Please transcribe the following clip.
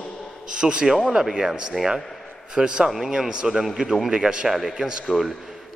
Sociala begränsningar för sanningens och den gudomliga kärlekens skull.